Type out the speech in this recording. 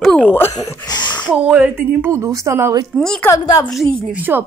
ПО. ПО это не буду устанавливать никогда в жизни. Все.